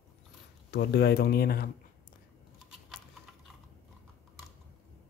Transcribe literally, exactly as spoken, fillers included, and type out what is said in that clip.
ตัวเดือยตรงนี้นะครับ